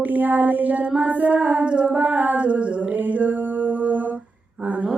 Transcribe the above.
आले जन्मास, जो बाळा जो जो रे जो. अनु.